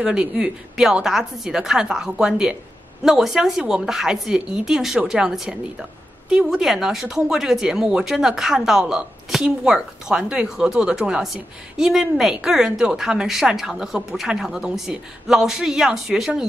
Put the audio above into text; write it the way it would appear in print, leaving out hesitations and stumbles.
个领域表达自己的看法和观点。那我相信我们的孩子也一定是有这样的潜力的。第五点呢，是通过这个节目，我真的看到了 teamwork 团队合作的重要性，因为每个人都有他们擅长的和不擅长的东西，老师一样，学生一。